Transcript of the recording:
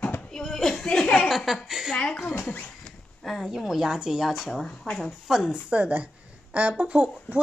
呦呦呦！来了。嗯，一模牙姐要求画成粉色的，不普。